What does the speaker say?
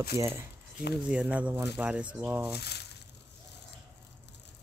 Yet. There's usually another one by this wall.